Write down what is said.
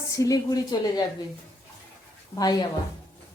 শিলিগুড়ি চলে যাবে ভাই আবার।